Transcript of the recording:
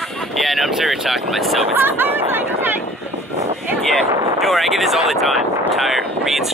Yeah, and I'm sort of talking to myself. Yeah, don't worry, I get this all the time. Entire.